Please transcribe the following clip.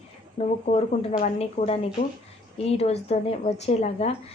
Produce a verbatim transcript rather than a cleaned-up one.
నువ్వు కోరుకుంటున్నవన్నీ కూడా నీకు ఈ రోజుతోనే వచ్చేలాగా.